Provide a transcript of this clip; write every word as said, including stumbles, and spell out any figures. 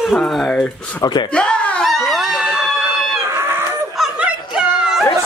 Hi. Okay. Yeah! Oh my God!